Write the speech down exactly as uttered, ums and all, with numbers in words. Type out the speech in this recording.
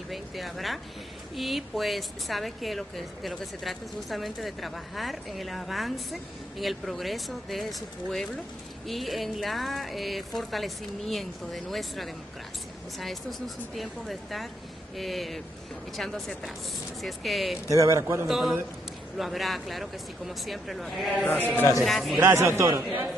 veinte habrá. Y pues sabe que, lo que de lo que se trata es justamente de trabajar en el avance, en el progreso de su pueblo y en el eh, fortalecimiento de nuestra democracia. O sea, estos no son tiempos de estar eh, echando hacia atrás. Así es que... ¿Debe haber acuerdo en el P L D? Lo habrá, claro que sí, como siempre lo habrá. Gracias. Gracias, Gracias, doctora.